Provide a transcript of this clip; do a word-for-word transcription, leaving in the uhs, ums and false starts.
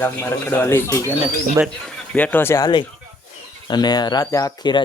ગામમાં રખડવા લઈ જઈ એને ખબર બેઠો છે હાલે. અને રાતે આખી રાત.